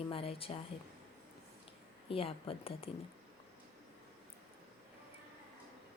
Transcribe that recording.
मारायची आहे या पद्धतीने.